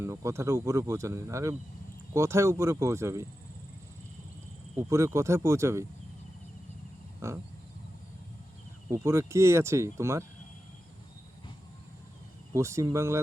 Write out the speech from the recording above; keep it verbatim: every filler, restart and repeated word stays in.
কথাটা উপরে পৌঁছানোর জন্য। আরে কোথায় উপরে পৌঁছাবে? উপরে কোথায় পৌঁছাবে? হ্যাঁ, উপরে কে আছে তোমার? পশ্চিমবাংলা।